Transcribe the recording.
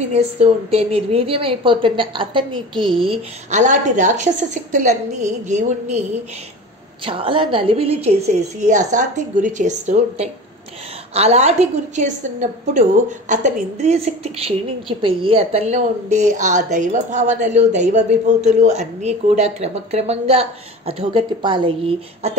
తినేస్తూ ఉంటే నిర్వీర్యమైపోతున్న అతనికి అలాంటి రాక్షస శక్తులన్నీ జీవుణ్ణి చాలా నలిబిలి చేసేసి అశాంతికి గురి చేస్తూ ఉంటాయి. అలాంటి గురి చేస్తున్నప్పుడు అతని ఇంద్రియ శక్తి క్షీణించిపోయి అతనిలో ఉండే ఆ దైవ భావనలు, దైవ విభూతులు అన్నీ కూడా క్రమక్రమంగా అధోగతి పాలయ్యి అతని